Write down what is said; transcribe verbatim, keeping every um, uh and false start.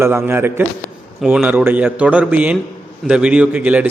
தாங்க இருக்குது. ஓனருடைய தொடர்பு எண் இந்த வீடியோக்கு கீழே.